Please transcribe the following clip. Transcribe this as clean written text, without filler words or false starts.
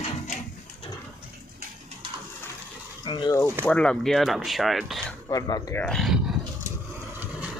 ऊपर लग गया रंग, शायद ऊपर लग गया।